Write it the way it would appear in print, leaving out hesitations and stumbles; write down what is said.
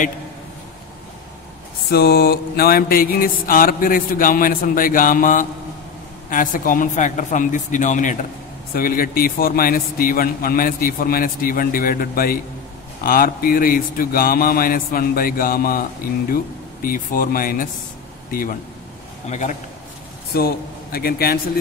Right. So now I am taking this RP raised to gamma minus 1 by gamma as a common factor from this denominator. So we will get T4 minus T1, 1 minus T4 minus T1 divided by RP raised to gamma minus 1 by gamma into T4 minus T1. Am I correct? So I can cancel this.